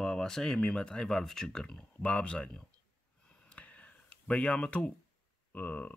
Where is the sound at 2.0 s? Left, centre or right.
Left.